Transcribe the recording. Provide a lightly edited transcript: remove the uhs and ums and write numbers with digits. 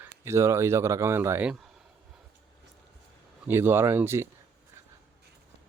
ఇది ఒక రకమైన రాయి. ఈ ద్వారం నుంచి.